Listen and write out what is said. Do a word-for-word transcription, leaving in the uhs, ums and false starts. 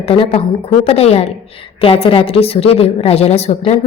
पाहून खूप दया आली. त्याच रात्री सूर्यदेव राजाला स्वप्नात.